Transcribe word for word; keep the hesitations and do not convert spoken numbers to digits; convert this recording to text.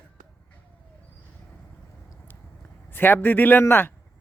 Sap দিয়ে দিলেন না।